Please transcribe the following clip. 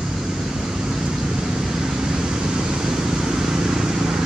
(no speech)